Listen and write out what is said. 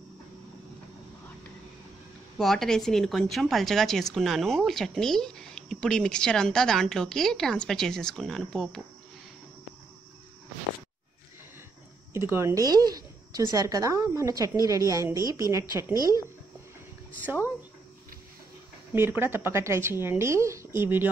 Water వేసి నేను కొంచెం పల్చగా చేసుకున్నాను చట్నీ. ఇప్పుడు ఈ మిక్స్చర్ అంతా దాంట్లోకి ట్రాన్స్ఫర్ చేసేసుకున్నాను పోపు. ఇదిగోండి, చూసారు కదా, మన చట్నీ రెడీ అయింది, పీనట్ చట్నీ. సో మీరు కూడా తప్పక ట్రై చేయండి. ఈ వీడియో.